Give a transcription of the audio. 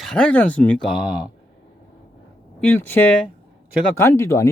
잘 알지 않습니까? 일체 제가 간디도 아니.